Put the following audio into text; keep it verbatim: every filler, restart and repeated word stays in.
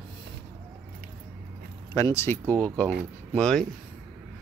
Bánh xi cua còn mới.